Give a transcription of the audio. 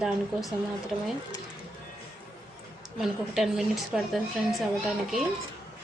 దానికోసం మాత్రమే. మనకు ఒక 10 మినిట్స్ పడుతుంది ఫ్రెండ్స్ అవ్వటానికి.